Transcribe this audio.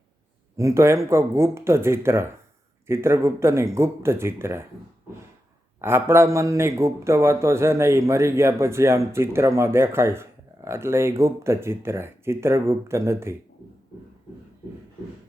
હું તો એમ કહું ગુપ્ત ચિત્ર, ચિત્રગુપ્ત નહીં, ગુપ્ત ચિત્ર. આપણા મનની ગુપ્ત વાતો છે ને એ મરી ગયા પછી આમ ચિત્રમાં દેખાય છે, એટલે એ ગુપ્ત ચિત્ર, ચિત્રગુપ્ત નથી.